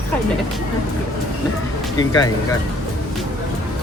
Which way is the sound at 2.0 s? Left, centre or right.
Centre.